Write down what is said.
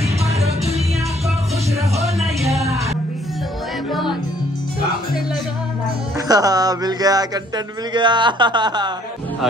मिल गया कंटेंट, मिल गया।